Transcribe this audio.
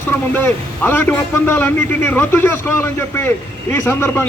అవసరం ఉంది. అలాంటి ఒప్పందాలన్నింటినీ రద్దు చేసుకోవాలని చెప్పి ఈ సందర్భంగా.